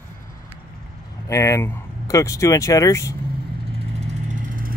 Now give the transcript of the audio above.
And Cook's 2-inch headers.